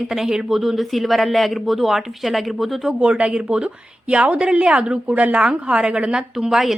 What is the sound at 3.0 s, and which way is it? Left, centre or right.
Speech, right.